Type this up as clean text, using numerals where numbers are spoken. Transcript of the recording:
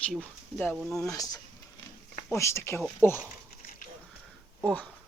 Де воно у нас? Ось таке. О! О!